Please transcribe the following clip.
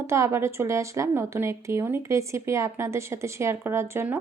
তো আবারও চলে আসলাম নতুন একটি ইউনিক রেসিপি আপনাদের সাথে শেয়ার করার জন্য।